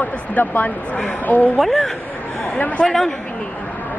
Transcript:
Tapos the bond something. Oh, wala. Wala masyadong mabili.